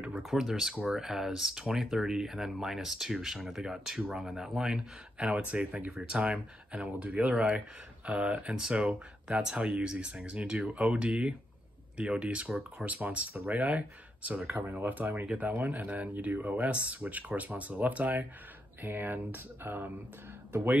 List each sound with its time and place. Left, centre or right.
0.2 s speech: centre
5.2 s speech: right
5.9 s speech: centre
6.2 s speech: right
14.7 s speech: right
15.2 s speech: right
18.8 s speech: right